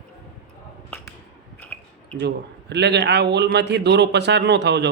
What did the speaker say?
જુઓ, એટલે કે આ હોલમાંથી દોરો પસાર ન થવો જોઈએ.